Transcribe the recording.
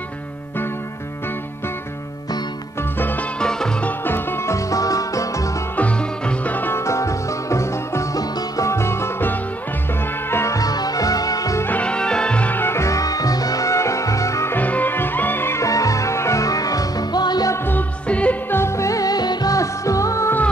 Πάλι απόψε θα περάσω.